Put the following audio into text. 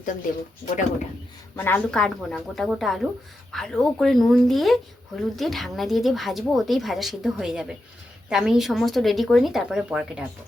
একদম দেবো গোটা গোটা, মানে আলু কাটবো না, গোটা গোটা আলু ভালো করে নুন দিয়ে হলুদ দিয়ে ঢাকনা দিয়ে দিয়ে ভাজবো, ওতেই ভাজা সিদ্ধ হয়ে যাবে। তা আমি সমস্ত রেডি করে নিই, তারপরে বরকে ডাকবো।